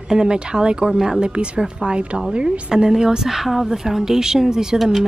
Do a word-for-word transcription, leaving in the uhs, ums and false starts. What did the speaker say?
And the metallic or matte lippies for five dollars. And then they also have the foundations. These are the